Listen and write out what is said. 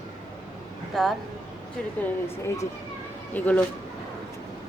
তার চুরি করে নিয়েছে। এই যে এগুলো।